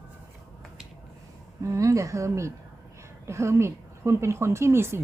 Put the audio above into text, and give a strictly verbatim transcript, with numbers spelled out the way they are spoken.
อืม The Hermit The Hermit คุณเป็นคนที่มีสิ่ง